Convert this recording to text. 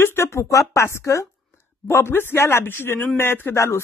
Juste pourquoi? Parce que Bobrisky a l'habitude de nous mettre dans le